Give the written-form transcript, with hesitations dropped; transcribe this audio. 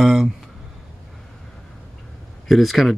It is kind of